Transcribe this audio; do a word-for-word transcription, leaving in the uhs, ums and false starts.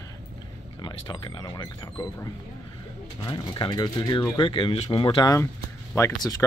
Somebody's talking. I don't wanna talk over 'em. All right, we'll kinda go through here real quick, and just one more time, like and subscribe.